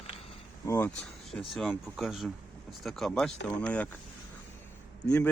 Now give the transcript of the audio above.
От, зараз я вам покажу. Ось така, бачите, воно як ніби.